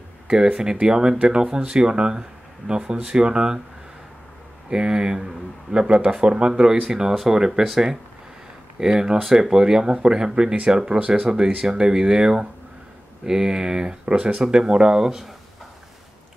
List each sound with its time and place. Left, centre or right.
0.6 s speech: centre
4.6 s speech: right
6.5 s speech: centre
11.1 s speech: centre